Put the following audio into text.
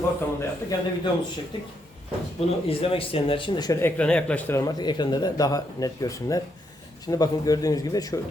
Ortamında yaptık. Hem de videomuzu çektik. Bunu izlemek isteyenler için de şöyle ekrana yaklaştıralım artık. Ekranda da daha net görsünler. Şimdi bakın, gördüğünüz gibi şu.